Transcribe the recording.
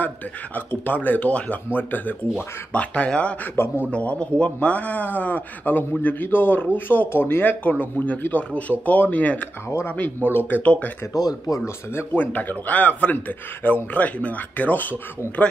Al culpable de todas las muertes de Cuba. Basta ya, vamos, no vamos a jugar más a los muñequitos rusos, Koniec con los muñequitos rusos, Koniec. Ahora mismo lo que toca es que todo el pueblo se dé cuenta que lo que hay al frente es un régimen asqueroso, un régimen.